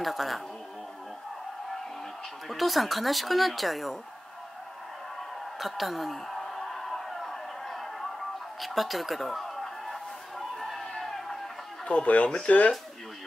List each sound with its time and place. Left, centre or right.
0.0 s speech: centre
2.4 s speech: centre
5.6 s a sound: centre
8.5 s music: centre
10.5 s a sound: centre
11.8 s speech: left